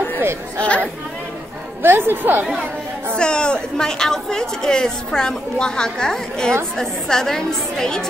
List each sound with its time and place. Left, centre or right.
0.6 s speech: left
1.8 s a woman's voice: right
3.2 s a woman's voice: centre